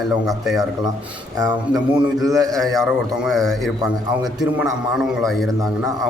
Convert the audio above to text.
இல்லை உங்கள் அத்தையாக இருக்கலாம். இந்த மூணு இதில் யாரோ ஒருத்தவங்க இருப்பாங்க. அவங்க திருமணமானவங்களாக இருந்தாங்கன்னா.